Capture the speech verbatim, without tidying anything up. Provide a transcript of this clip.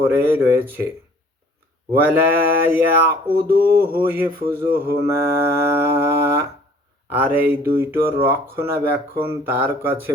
রয়েছে। ওয়ালা ইয়াউদুহু হিফযুহুমা, আর এই দুইটোর রক্ষণাবেক্ষণ তার কাছে।